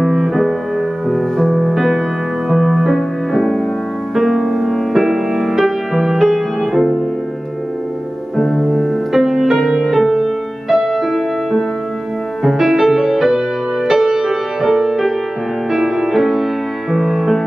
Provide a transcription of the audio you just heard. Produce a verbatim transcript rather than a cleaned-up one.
(no speech)